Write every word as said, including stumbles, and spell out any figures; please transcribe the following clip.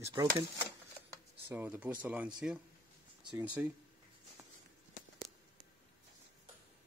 It's broken. So the booster line's here, as you can see.